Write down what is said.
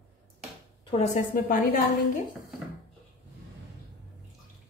थोड़ा सा इसमें पानी डाल लेंगे।